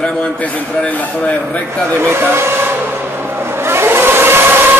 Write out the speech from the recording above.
Tramo antes de entrar en la zona de recta de meta.